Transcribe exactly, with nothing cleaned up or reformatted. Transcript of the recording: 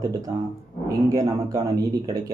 பார்த்துட்டு தான் இங்கே நமக்கான நீதி கிடைக்க.